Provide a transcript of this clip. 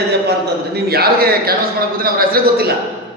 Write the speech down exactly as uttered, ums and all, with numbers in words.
ಇದೆಯಪ್ಪ ಅಂತಂದರೆ, ನೀನು ಯಾರಿಗೆ ಕ್ಯಾನ್ವಾಸ್ ಮಾಡಕ್ಕೆ ಹೋದ್ರೆ ಅವ್ರ ಹೆಸರೇ ಗೊತ್ತಿಲ್ಲ.